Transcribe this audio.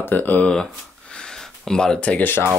I'm about to take a shower.